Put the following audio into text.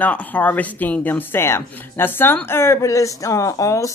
Not harvesting themselves. Now, some herbalists also.